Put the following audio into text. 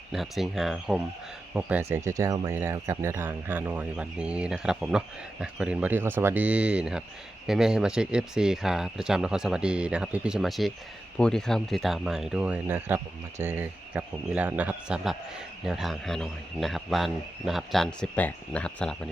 นะครับสิงหาคม68เสียงเจ้ามาแล้วกับแนวทางฮานอยวันนี้นะครับผมเนาะอ่ะก่อนอื่นบที่ขอสวัสดีนะครับแม่แม่สมาชิก FC ค่ะประจำนครสวัสดีนะครับพี่พี่สมาชิกผู้ที่เข้ามาติดตามใหม่ด้วยนะครับผมมาเจอกับผมอีกแล้วนะครับสำหรับแนวทางฮานอยนะครับวันนะครับจันทร์18นะครับสำหรับวันนี้